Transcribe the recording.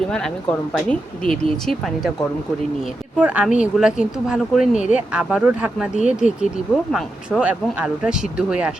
পরিমাণ আমি গরম পানি দিয়ে দিয়েছি, পানিটা গরম করে নিয়ে। এরপর আমি এগুলা কিন্তু ভালো করে নেড়ে আবারও ঢাকনা দিয়ে ঢেকে দিব মাংস এবং আলুটা সিদ্ধ হয়ে আসা।